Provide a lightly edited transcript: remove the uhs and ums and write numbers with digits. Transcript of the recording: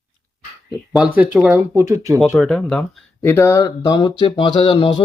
পালসের choker এখন প্রচুর চলছে। কত এটা দাম? এটার দাম হচ্ছে 5900।